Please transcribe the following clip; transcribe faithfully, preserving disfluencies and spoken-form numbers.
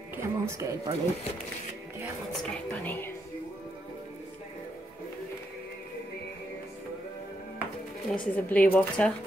Come on, scared bunny. Come on, scared bunny. This is a blue otter.